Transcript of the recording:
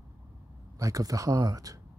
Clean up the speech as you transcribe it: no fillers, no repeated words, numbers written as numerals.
like of the heart.